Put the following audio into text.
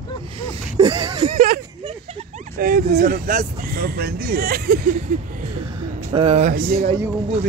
Estás sorprendido. Ahí llega Yugun Bus.